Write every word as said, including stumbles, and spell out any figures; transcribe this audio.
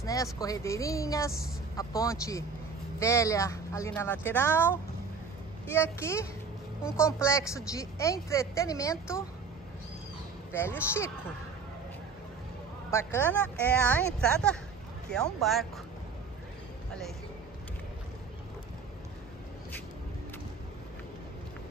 Né, as corredeirinhas, a ponte velha ali na lateral. E aqui um complexo de entretenimento Velho Chico. Bacana é a entrada, que é um barco. Olha aí.